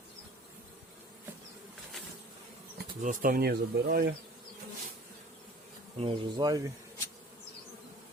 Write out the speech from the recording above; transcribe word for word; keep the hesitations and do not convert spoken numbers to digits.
Заставні забираю. Вони вже зайві.